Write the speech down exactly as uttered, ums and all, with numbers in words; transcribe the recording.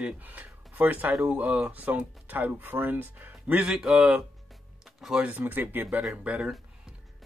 First title, uh, song titled Friends. Music, uh, as far as this mixtape get better and better.